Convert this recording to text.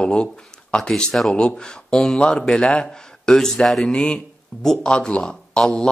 Olub, ateistlər olub. Onlar belə özlərini bu adla Allah.